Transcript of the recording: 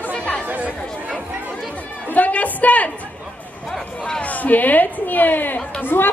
Uwaga, start! Świetnie! Złap.